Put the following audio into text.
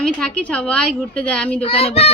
আমি থাকি, সবাই ঘুরতে যায়, আমি দোকানে বসে।